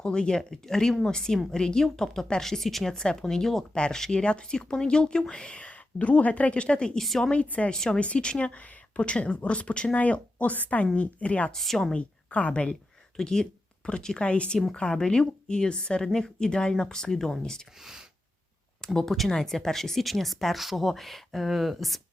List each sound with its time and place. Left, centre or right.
0.0 s a woman's voice: centre
7.0 s speech: centre
7.3 s speech: left
11.5 s speech: centre
11.9 s a woman's voice: left
13.1 s a woman's voice: centre
18.9 s speech: centre